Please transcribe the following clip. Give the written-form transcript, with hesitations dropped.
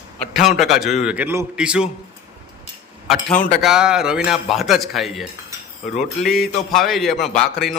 98% જોયું છે. કેટલું ટીસુ? 98% રવિના ભાત જ ખાય છે. રોટલી તો ફાવે છે, પણ ભાખરીનો.